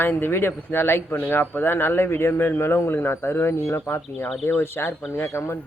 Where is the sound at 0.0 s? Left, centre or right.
Left.